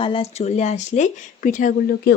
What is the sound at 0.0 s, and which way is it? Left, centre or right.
Speech, left.